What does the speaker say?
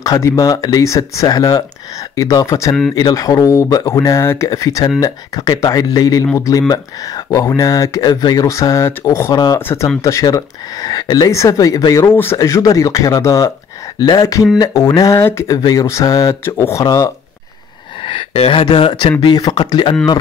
القادمة ليست سهلة، إضافة إلى الحروب هناك فتن كقطع الليل المظلم، وهناك فيروسات أخرى ستنتشر، ليس فيروس جدري القردة، لكن هناك فيروسات أخرى. هذا تنبيه فقط لأن.